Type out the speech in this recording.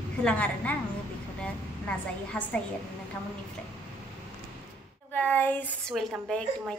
होलां आरोना, आङो बेखौनो नाजायो हास्थायो आरो नोंथांमोननिफ्राय। Guys, welcome back to my.